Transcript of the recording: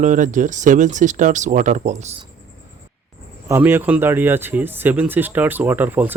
রাজ্যের seven sisters waterfalls. আমি এখন দাঁড়িয়ে আছি seven sisters waterfalls.